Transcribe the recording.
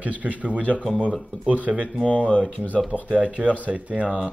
Qu'est-ce que je peux vous dire comme autre événement qui nous a porté à cœur? Ça a été un